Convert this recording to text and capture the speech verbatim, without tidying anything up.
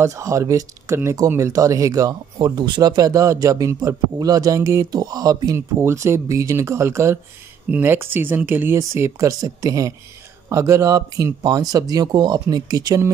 Harvest करने को मिलता रहेगा। और दूसरा फ़ायदा, जब इन पर फूल आ जाएंगे तो आप इन फूल से बीज निकाल कर नेक्स्ट सीज़न के लिए सेव कर सकते हैं। अगर आप इन पांच सब्जियों को अपने किचन में।